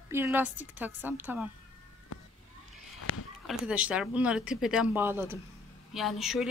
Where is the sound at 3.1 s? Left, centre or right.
Left.